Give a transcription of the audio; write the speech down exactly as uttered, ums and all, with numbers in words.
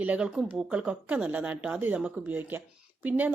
ഇലകൾക്കും പൂക്കൾക്കൊക്കെ നല്ലതാണ് കേട്ടോ. അത് നമുക്ക് ഉപയോഗിക്കാം. പിന്നെ.